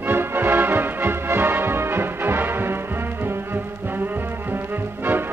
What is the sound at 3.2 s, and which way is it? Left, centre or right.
Music, right.